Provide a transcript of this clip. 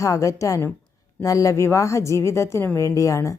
അകറ്റാനും നല്ല വിവാഹ ജീവിതത്തിനും വേണ്ടിയാണ്.